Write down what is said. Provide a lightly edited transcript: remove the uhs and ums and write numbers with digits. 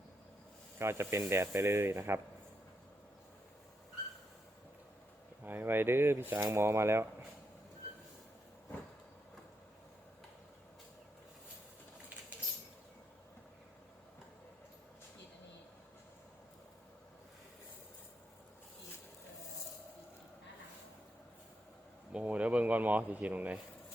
ก็จะเป็นแดดไปเลยนะครับ หายไวเด้อพี่ช้างหมอมาแล้ว โอ้โหเดี๋ยวเบิ่งก่อนหมอสิฉีดตรงไหน